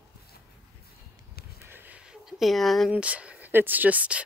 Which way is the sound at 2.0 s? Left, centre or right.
Centre.